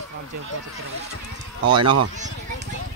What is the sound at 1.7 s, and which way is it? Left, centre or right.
Speech, centre.